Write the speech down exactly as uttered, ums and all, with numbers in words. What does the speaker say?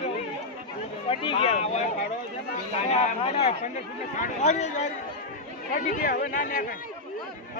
પટી ગયા, પંદર ફૂટનો ખાડો પટી ગયા, હવે ના નીકળે.